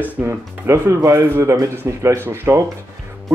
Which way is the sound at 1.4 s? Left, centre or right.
Right.